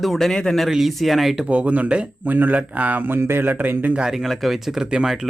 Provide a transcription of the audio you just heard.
അത് ഉടനെ തന്നെ റിലീസ് ചെയ്യാനായിട്ട് പോകുന്നുണ്ട്. മുൻപേയുള്ള ട്രെൻഡും കാര്യങ്ങളൊക്കെ വെച്ച് കൃത്യമായിട്ടുള്ള.